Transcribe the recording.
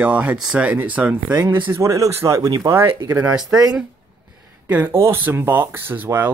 VR headset in its own thing. This is what it looks like when you buy it. You get a nice thing. You get an awesome box as well.